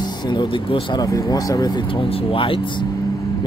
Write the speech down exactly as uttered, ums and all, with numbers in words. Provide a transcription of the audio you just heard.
You know, the good side of it, once everything turns white.